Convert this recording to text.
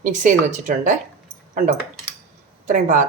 Mix ചെയ്ത് വെച്ചിട്ടുണ്ട്. കണ്ടോ, ഇത്രയും.